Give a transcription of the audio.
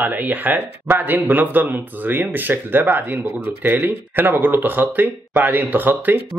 على اي حال. بعدين بنفضل منتظرين بالشكل ده، بعدين بقول له التالي، هنا بقول له تخطي، بعدين تخطي.